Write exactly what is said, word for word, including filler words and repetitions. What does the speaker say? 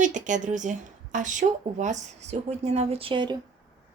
І таке, друзі. А що у вас сьогодні на вечерю?